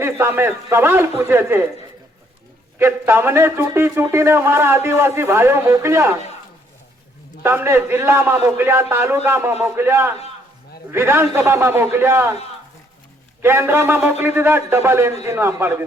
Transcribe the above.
સામે સવાલ પૂછે છે કે તમને ચૂંટી ચૂંટીને અમારા આદિવાસી ભાઈઓ મોકલ્યા, તમને જિલ્લામાં મોકલ્યા, તાલુકામાં મોકલ્યા, વિધાનસભામાં મોકલ્યા, કેન્દ્રમાં મોકલી દીધા, ડબલ એન્જિન આપી.